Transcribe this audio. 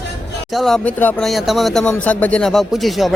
ચાલો મિત્રો, આપણે અહીંયા તમામે તમામ શાકભાજીના ભાવ પૂછીશું આપણે.